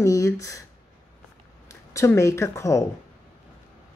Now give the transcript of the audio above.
Need to make a call.